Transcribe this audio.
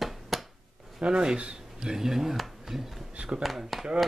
No, no, you Yeah. Scoop it. Sure.